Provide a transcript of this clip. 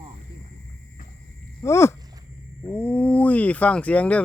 อุ้ย ฟังเสียงเด้อ